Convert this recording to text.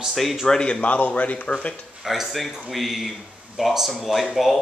Stage ready and model ready, perfect? I think we bought some light bulbs.